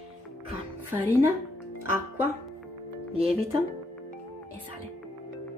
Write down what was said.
Con farina, acqua, lievito e sale.